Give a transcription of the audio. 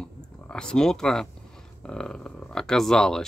Осмотра оказалось,